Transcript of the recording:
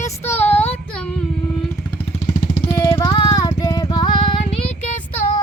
స్తోత్రం దేవా దేవా నీకే.